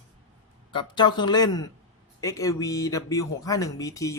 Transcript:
กับเจ้าเครื่องเล่น XAV W651BT.